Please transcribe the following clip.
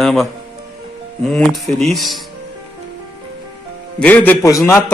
Muito feliz. Veio depois o Natal.